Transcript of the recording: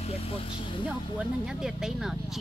Tias puas tsim nyog kuv ua neeg nyob ntiaj teb no.